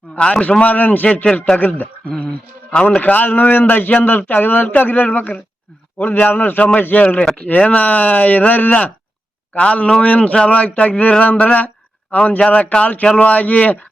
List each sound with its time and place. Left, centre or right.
0.2 s a man's voice: left
0.6 s a man's voice: left
2.8 s a man's voice: left
7.6 s a man's voice: left
7.9 s a man's voice: left
9.6 s a man's voice: left